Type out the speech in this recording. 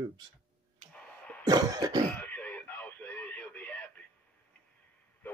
Tubes. I'll say this, he'll be happy.